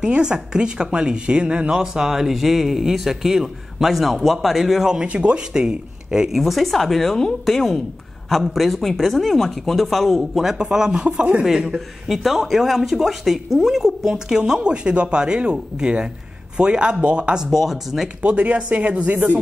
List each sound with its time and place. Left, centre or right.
0.0 s speech: centre
5.0 s speech: right
11.4 s speech: centre
17.5 s speech: centre
18.2 s speech: right